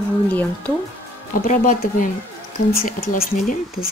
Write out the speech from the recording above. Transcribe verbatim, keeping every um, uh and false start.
Ленту. Обрабатываем концы атласной ленты.